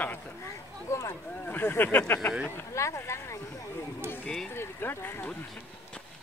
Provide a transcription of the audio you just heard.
Okay. Good.